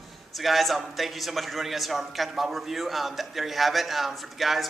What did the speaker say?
So guys, thank you so much for joining us for our Captain Marvel review. There you have it. For the guys.